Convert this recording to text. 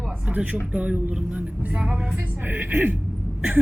Bir de çok dağ yollarından gitti.